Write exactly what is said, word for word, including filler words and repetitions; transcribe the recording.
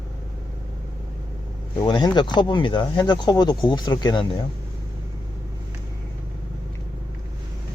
요거는 핸들 커버입니다. 핸들 커버도 고급스럽게 해놨네요.